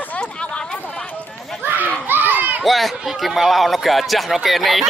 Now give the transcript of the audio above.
Wah, iki malah ana gajah no kene.